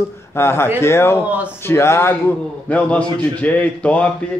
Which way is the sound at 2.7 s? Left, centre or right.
Centre.